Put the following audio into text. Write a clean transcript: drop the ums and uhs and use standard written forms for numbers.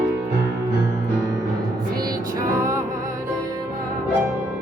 Sicharewa.